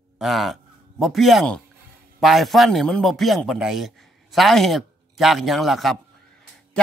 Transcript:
บ่เพียง ปลายฟันนี่มันบ่เพียงปานใด สาเหตุจากหยังล่ะครับ